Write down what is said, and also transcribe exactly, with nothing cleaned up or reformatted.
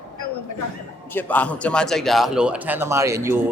အဝင်မကြောက်ဖြစ်လား။ ဖြစ်ပါအောင်ကျမကြိုက်တာဟိုအထမ်းသမားတွေညို။